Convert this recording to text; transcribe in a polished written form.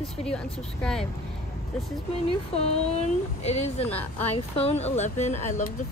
This video and subscribe. This is my new phone. It is an iPhone 11. I love the